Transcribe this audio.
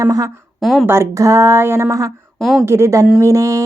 నమః. ఓం భర్గాయ నమః. ఓం గిరిధన్వినే.